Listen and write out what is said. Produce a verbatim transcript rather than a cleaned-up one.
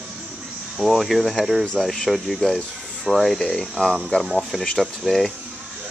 Well, here are the headers I showed you guys Friday. Um, got them all finished up today.